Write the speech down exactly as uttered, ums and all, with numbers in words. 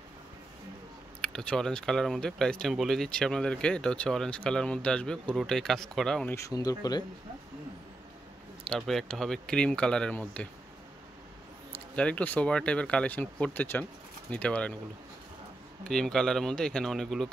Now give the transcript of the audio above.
এটা হচ্ছে অরেঞ্জ কালারের মধ্যে, প্রাইসটা আমি বলে দিচ্ছি আপনাদেরকে। এটা হচ্ছে অরেঞ্জ কালারের মধ্যে আসবে, পুরোটাই কাজ করা অনেক সুন্দর করে। তারপরে একটা হবে ক্রিম কালারের মধ্যে। যারা একটু সোবার টাইপের কালেকশন পড়তে চান নিতে পারেন এগুলো। ক্রিম কালারের মধ্যে এখানে অনেকগুলো।